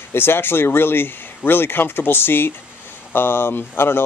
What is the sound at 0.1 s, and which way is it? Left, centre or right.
Speech, left.